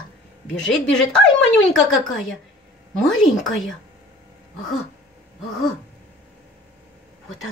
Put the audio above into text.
Бежит, бежит. Ай, манюнька какая! Маленькая. Ага, ага. Вот.